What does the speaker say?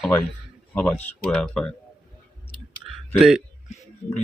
ہوائی چ ہویا فائر۔ تے۔